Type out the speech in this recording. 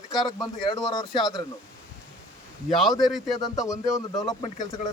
ಅಧಿಕಾರಕ್ಕೆ ಬಂದು 2.5 ವರ್ಷ ಆದ್ರೂ ಯಾವುದೇ ರೀತಿಯಾದಂಥ ಒಂದೇ ಒಂದು ಡೆವಲಪ್ಮೆಂಟ್ ಕೆಲಸಗಳನ್ನು.